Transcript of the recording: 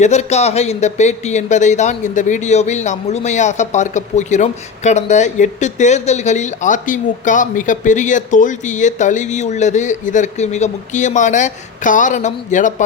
எதற்காக இந்த பேட்டி என்பதை தான் இந்த வீடியோவில் நாம் முழுமையாக பார்க்க போகிறோம். கடந்த 8 தேர்தல்களில் அதிமுக மிகப்பெரிய தோல்வியை தழுவியுள்ளது. இதற்கு மிக முக்கியமான காரணம் எடப்பாடி.